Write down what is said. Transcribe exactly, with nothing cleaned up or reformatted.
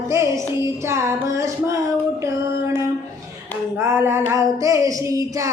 ते श्रीचा भस्म उटण, अंगाला लावते श्रीचा.